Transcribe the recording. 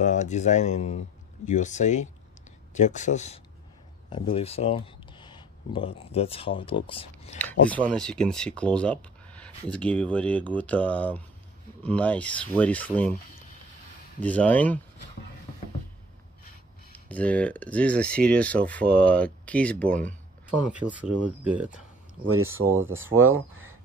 Design in USA, Texas, I believe so, but that's how it looks. This one, as you can see close up, it's give you very good, nice, very slim design. This is a series of Casborn. This one feels really good, very solid as well.